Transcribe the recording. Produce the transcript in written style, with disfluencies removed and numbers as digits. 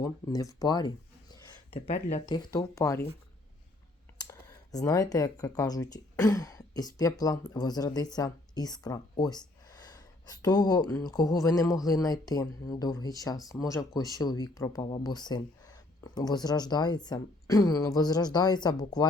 Не в парі. Тепер для тих, хто в парі. Знаєте, як кажуть, із пепла возродиться іскра. Ось. З того, кого ви не могли знайти довгий час, може, в когось чоловік пропав або син. Возрождається, возрождається буквально.